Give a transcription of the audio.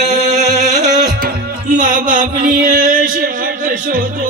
મા બાપની સેવા કરશો તો.